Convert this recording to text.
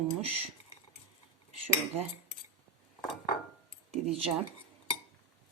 Olmuş. Şöyle dideceğim.